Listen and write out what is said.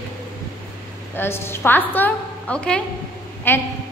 Faster, okay? And.